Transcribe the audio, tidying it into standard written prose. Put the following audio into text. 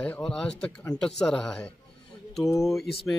है और आज तक अनटच सा रहा है। तो इसमें।